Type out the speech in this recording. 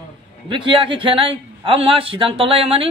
Brekhe ya khe khenai, abo ma siddhanto lai mani.